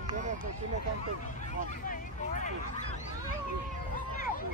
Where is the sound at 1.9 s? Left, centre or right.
Left.